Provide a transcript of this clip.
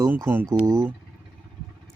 379။